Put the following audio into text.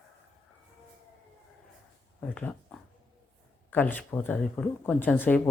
ఇట్లా కలిసిపోతుంది. ఇప్పుడు కొంచెం సేపు.